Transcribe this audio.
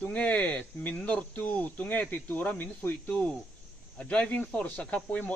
Tunge min nawrtu, tunge ti tura min fuihtu, a driving force a kha pawimawh.